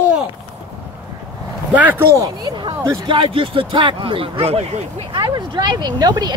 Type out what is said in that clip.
Off. Back off. This guy just attacked me. I was driving. Nobody.